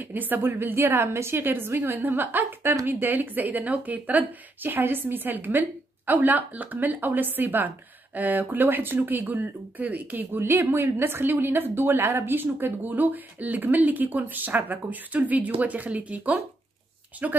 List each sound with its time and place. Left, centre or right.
0.0 s a woman's voice: right